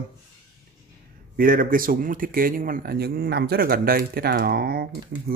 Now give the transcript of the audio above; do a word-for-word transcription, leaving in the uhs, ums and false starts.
Vì đây là một cái súng thiết kế những những năm rất là gần đây, thế là nó.